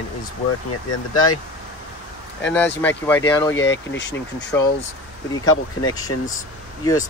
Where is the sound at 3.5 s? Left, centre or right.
Left.